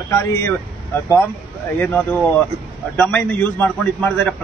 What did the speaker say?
ಸರ್ಕಾರಿ ಕಾಮ್ ಏನು ಅದು ಡೊಮೈನ್ ಯೂಸ್ ಮಾಡ್ಕೊಂಡು ಇದು ಮಾಡಿದ್ದಾರೆ.